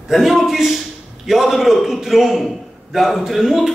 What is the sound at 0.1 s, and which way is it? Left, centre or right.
A man's voice, centre.